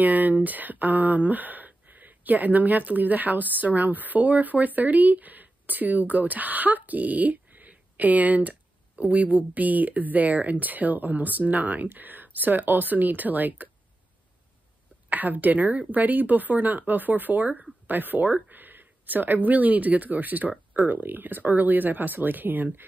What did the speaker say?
And yeah, and then we have to leave the house around 4:30 to go to hockey, and we will be there until almost 9. So I also need to like have dinner ready before 4, by 4. So I really need to get to the grocery store early, as early as I possibly can.